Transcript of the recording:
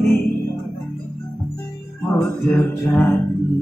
Oh, terjadi.